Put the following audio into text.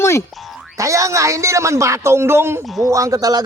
Mo eh. Kaya nga, hindi naman batong dong. Buang ka talaga.